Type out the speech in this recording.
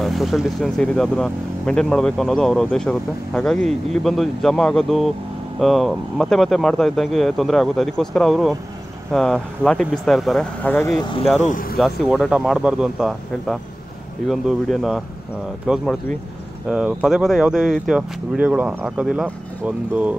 Social distance ಏನಿದೆ ಅದನ್ನು maintain ಮಾಡಬೇಕು ಅನ್ನೋದು ಅವರ ಉದ್ದೇಶ ಇರುತ್ತೆ. ಹಾಗಾಗಿ ಇಲ್ಲಿ ಬಂದು ಜಮಾ ಆಗೋದು ಮತ್ತೆ ಮತ್ತೆ ಮಾಡ್ತಾ ಇದ್ದಂಗೆ ತೊಂದರೆ ಆಗುತ್ತೆ. ಅದಕ್ಕೋಸ್ಕರ ಅವರು ಲಾಠಿ ಬೀಸ್ತಾ ಇರ್ತಾರೆ. ಹಾಗಾಗಿ ಇಲ್ಲಿ ಯಾರೂ ಜಾಸ್ತಿ ಓಡಾಟ ಮಾಡಬಾರ್ದು ಅಂತ ಹೇಳ್ತಾ ಈ ಒಂದು ವಿಡಿಯೋನ ಕ್ಲೋಸ್ ಮಾಡ್ತೀವಿ. ಪದೇ ಪದೇ ಯಾವುದೇ ರೀತಿಯ ವಿಡಿಯೋಗಳು ಹಾಕೋದಿಲ್ಲ. ಒಂದು.